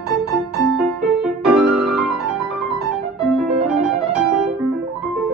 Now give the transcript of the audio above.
(no speech)